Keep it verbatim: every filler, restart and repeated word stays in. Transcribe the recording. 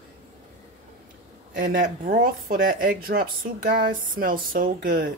And that broth for that egg drop soup, guys, smells so good.